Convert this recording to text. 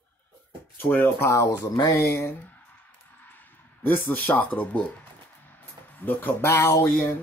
12 Powers of Man. This is a chakra book. The Kybalion.